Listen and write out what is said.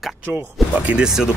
Cachorro. Ó, quem desceu do